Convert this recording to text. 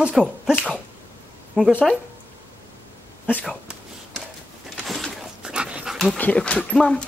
Let's go. Let's go. Want to go outside? Let's go. Okay, okay, come on.